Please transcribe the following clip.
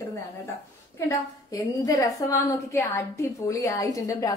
കേട്ടോ. കണ്ടോ എന്ത് രസമാ നോക്കിക്കേ, അടിപൊളിയായിട്ടുണ്ട്.